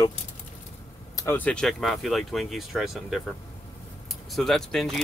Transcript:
I would say check them out if you like Twinkies. Try something different. So that's Benjies.